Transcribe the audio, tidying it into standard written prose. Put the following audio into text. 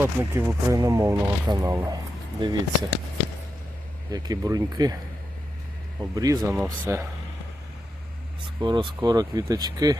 Платників україномовного каналу. Дивіться, які бруньки, обрізано все. Скоро-скоро квіточки.